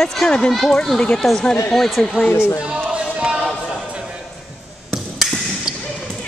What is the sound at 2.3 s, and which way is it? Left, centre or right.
Speech, left.